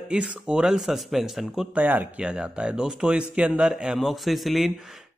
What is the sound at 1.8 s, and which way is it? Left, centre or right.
Speech, right.